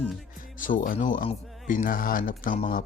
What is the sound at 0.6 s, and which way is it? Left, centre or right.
Speech, left.